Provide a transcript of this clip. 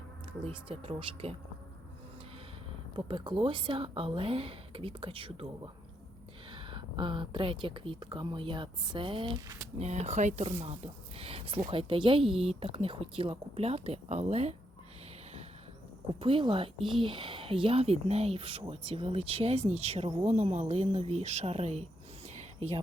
Листя трошки попеклося, але квітка чудова. Третя квітка моя — це Хай Торнадо. Слухайте, я її так не хотіла купляти, але купила, і я від неї в шоці. Величезні червоно-малинові шари. Я